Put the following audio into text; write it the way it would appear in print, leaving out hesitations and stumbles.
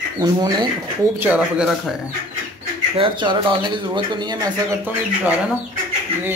उन्होंने खूब चारा वगैरह खाया है। खैर चारा डालने की ज़रूरत तो नहीं है, मैं ऐसा करता हूँ, ये चारा ना ये।